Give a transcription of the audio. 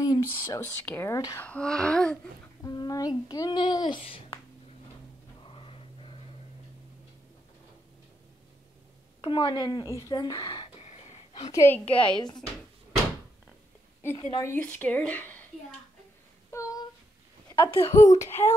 I am so scared. Oh my goodness. Come on in, Ethan. Okay, guys. Ethan, are you scared? Yeah. At the hotel.